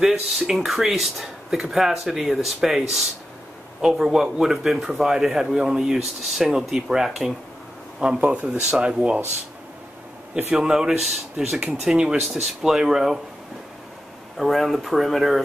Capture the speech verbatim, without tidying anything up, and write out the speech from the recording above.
This increased the capacity of the space over what would have been provided had we only used single deep racking on both of the side walls. If you'll notice, there's a continuous display row around the perimeter.